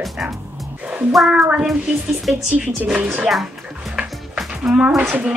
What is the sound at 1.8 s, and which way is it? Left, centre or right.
Speech, centre.